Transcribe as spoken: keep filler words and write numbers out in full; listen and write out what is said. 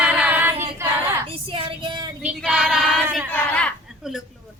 D C ಅವರಿಗೆ ಧಿಕ್ಕಾರ, ಧಿಕ್ಕಾರ.